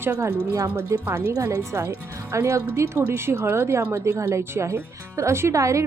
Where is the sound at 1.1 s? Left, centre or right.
Right.